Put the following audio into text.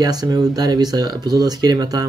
Esame jau darę visą epizodą, skyrėme tam.